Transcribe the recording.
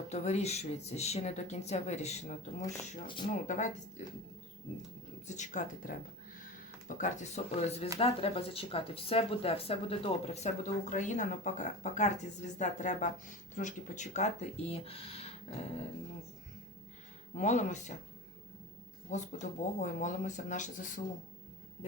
Тобто вирішується, ще не до кінця вирішено, тому що, ну, давайте зачекати треба. По карті звізда треба зачекати. Все буде добре, все буде Україна, але по карті звізда треба трошки почекати і ну, молимося Господу Богу і молимося в наше ЗСУ.